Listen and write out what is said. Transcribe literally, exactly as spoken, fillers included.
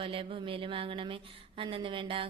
പോലെ ഭൂമിയിലുമാകണമേ. അന്നു വേണ്ട.